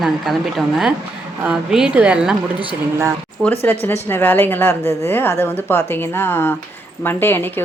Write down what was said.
நாங்கள் கிளம்பிட்டோங்க. வீட்டு வேலைலாம் முடிஞ்சிச்சு இல்லைங்களா? ஒரு சில சின்ன சின்ன வேலைங்கள்லாம் இருந்தது. அதை வந்து பார்த்திங்கன்னா மண்டே அன்னைக்கு.